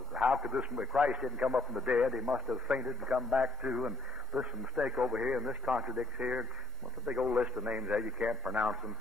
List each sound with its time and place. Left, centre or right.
0.1 s speech: right